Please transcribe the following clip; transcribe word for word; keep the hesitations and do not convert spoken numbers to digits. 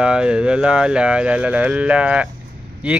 ला ला ला ला ला ला। ये।